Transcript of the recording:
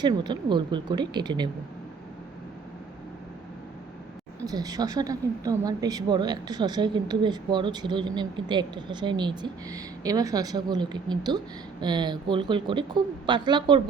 মতন গোল গোল করে কেটে নেব। আচ্ছা, শশাটা কিন্তু আমার বেশ বড়, একটা শশাই কিন্তু বেশ বড় ছিল, ওই জন্য আমি কিন্তু একটা শশাই নিয়েছি। এবার শশাগুলোকে কিন্তু গোল গোল করে খুব পাতলা করব।